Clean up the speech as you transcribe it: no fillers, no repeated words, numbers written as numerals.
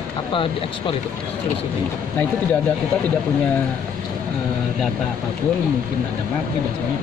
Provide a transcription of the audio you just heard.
Apa diekspor itu? Nah itu tidak ada, kita tidak punya data apapun, mungkin ada mati dan sebagainya.